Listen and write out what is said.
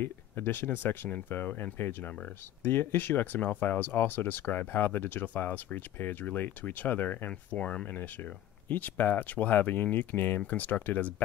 Edition and section info, and page numbers. The IssueXML files also describe how the digital files for each page relate to each other and form an issue. Each batch will have a unique name constructed as